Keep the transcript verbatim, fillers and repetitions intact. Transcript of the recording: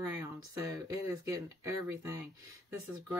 Around. So it is getting everything. This is great.